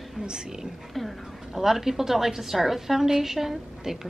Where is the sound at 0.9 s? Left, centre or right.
Centre.